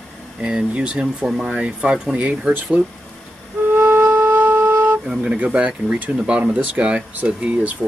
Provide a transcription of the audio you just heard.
and use him for my 528 hertz flute. And I'm going to go back and retune the bottom of this guy so that he is for